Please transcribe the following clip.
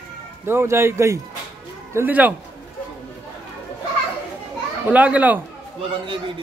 दो जाई गई, जल्दी जाओ बुला के लाओ। वो बन गई वीडियो।